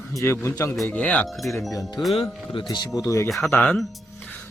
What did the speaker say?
이제 문짝 4개 아크릴 ambient, 그리고 대시보드 여기 하단.